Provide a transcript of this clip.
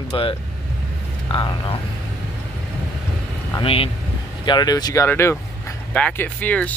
But I don't know. I mean, you gotta do what you gotta do. Back at Fearce.